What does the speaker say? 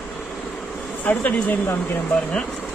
அடுத்த டிசைன் காமிக்கிறேன் பாருங்க.